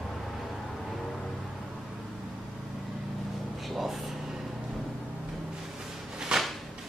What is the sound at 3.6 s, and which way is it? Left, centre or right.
Speech, centre.